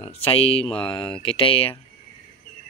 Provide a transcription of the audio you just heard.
Xây mà cây tre.